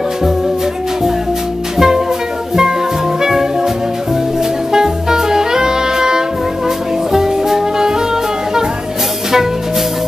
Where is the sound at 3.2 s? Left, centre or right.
Centre.